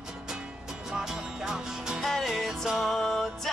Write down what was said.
And it's all.